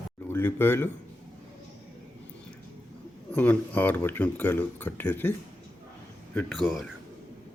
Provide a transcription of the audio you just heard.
ఉల్లిపాయలు, ఒక 6 పచ్చిమిరపకాయలు కట్ చేసి పెట్టుకోవాలి.